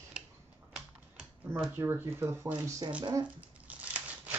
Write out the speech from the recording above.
Marquee rookie for the Flames, Sam Bennett.